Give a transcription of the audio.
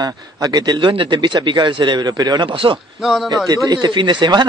A que el duende te empiece a picar el cerebro, pero no pasó. No. Este fin de semana.